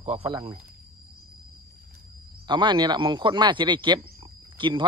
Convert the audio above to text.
กอกฝรั่งนี่ เอามานี่ละ หม่องคนมาสิได้เก็บกินพร้อม